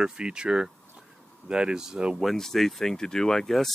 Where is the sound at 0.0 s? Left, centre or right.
Centre.